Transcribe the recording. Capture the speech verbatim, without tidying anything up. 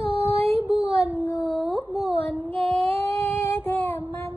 Ơi buồn ngủ buồn nghe thèm ăn.